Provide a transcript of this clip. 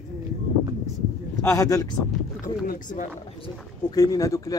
هذا الكسب، قبلنا الكسب، وكاينين هذوك.